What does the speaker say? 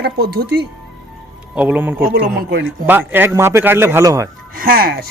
একটা পদ্ধতি অবলম্বন করতে অবলম্বন করে নিতে বা এক মাপে কাটলে ভালো হয়। হ্যাঁ।